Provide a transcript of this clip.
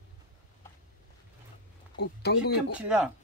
꼭 당동이 10.7량.